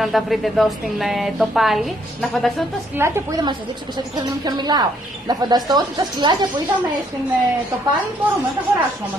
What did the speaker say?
Να τα βρείτε εδώ στην Τοπάλη. Να φανταστώ ότι τα σκυλάκια που είδαμε, να σας δείξω και σε ό,τι θέλω με ποιον μιλάω. Να φανταστώ ότι τα σκυλάκια που είδαμε στην Τοπάλη μπορούμε να τα αγοράσουμε.